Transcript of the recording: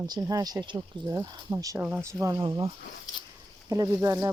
İçin her şey çok güzel. Maşallah, subhanallah. Hele biberler.